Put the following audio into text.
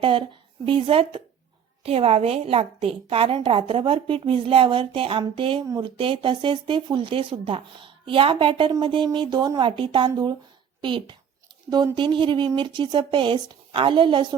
Batter भिजत ठेवावे लागते, कारण रात्रभर पीठ भिजल्यावर ते आंबते, मुरते, तसेच ते फुलते सुद्धा. या बॅटरमध्ये मी 2 वाटी तांदूळ पीठ, 2-3 हिरवी मिरचीचं पेस्ट, आलं लसूण.